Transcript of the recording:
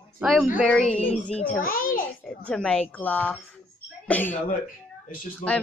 I am very easy to make laugh. Yeah, look, it's just I am.